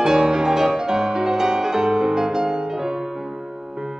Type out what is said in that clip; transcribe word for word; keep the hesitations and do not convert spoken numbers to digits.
(no speech)